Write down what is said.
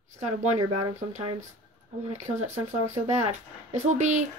Just gotta wonder about them sometimes. I want to kill that sunflower so bad. This will be